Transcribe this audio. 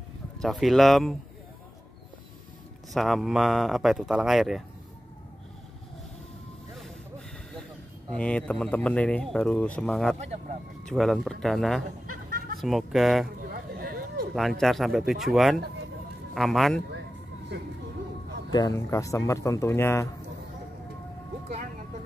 Cap film sama apa itu talang air ya. Ini teman-teman ini baru semangat jualan perdana. Semoga lancar sampai tujuan, aman, dan customer tentunya.